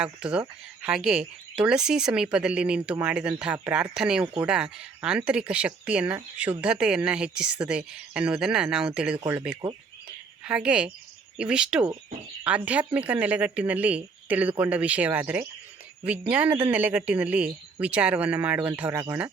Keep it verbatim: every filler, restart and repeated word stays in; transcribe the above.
ಆಗ್ತದೋ ಹಾಗೆ ತುಳಸಿ ಸಮೀಪದಲ್ಲಿ ನಿಂತು ಮಾಡಿದಂಥ ಪ್ರಾರ್ಥನೆಯು ಕೂಡ ಆಂತರಿಕ ಶಕ್ತಿಯನ್ನು, ಶುದ್ಧತೆಯನ್ನು ಹೆಚ್ಚಿಸ್ತದೆ ಅನ್ನೋದನ್ನು ನಾವು ತಿಳಿದುಕೊಳ್ಳಬೇಕು. ಹಾಗೆ ಇವಿಷ್ಟು ಆಧ್ಯಾತ್ಮಿಕ ನೆಲೆಗಟ್ಟಿನಲ್ಲಿ ತಿಳಿದುಕೊಂಡ ವಿಷಯವಾದರೆ, ವಿಜ್ಞಾನದ ನೆಲೆಗಟ್ಟಿನಲ್ಲಿ ವಿಚಾರವನ್ನು ಮಾಡುವಂಥವರಾಗೋಣ.